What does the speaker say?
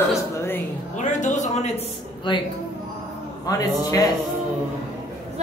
It's floating. What are those on its, like, on its chest?